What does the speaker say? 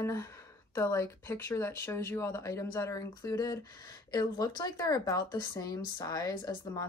The like picture that shows you all the items that are included, it looked like they're about the same size as the